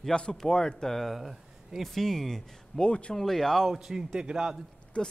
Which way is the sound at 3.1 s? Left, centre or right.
Centre.